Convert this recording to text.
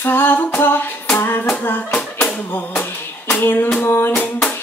5 o'clock, 5 o'clock in the morning. In the morning.